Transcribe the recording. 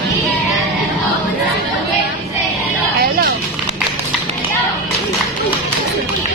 Hello.